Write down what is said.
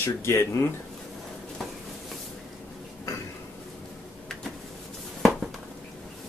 You're getting.